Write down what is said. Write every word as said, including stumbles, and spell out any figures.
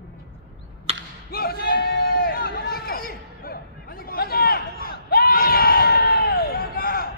그렇지! 끝까지! 아니, 가자!